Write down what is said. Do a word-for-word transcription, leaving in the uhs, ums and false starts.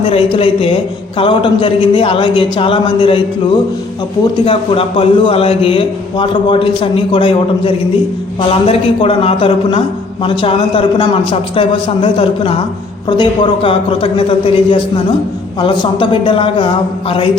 రైతులైతే కలవటం జరిగింది. అలాగే చాలామంది రైతులు పూర్తిగా కూడా పళ్ళు అలాగే వాటర్ బాటిల్స్ అన్నీ కూడా ఇవ్వటం జరిగింది. వాళ్ళందరికీ కూడా నా తరపున, మన ఛానల్ తరపున, మన సబ్స్క్రైబర్స్ అందరి తరపున హృదయపూర్వక కృతజ్ఞతలు తెలియజేస్తున్నాను. వాళ్ళ సొంత బిడ్డలాగా ఆ రైతు.